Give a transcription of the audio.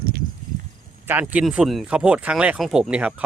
การกินฝุ่นข้าวโพดครั้งแรกของผมนี่ครับ